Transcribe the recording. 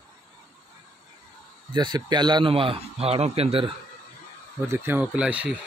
जैसे प्याला नुमा पहाड़ों के अंदर वो देखें वो कलाशी।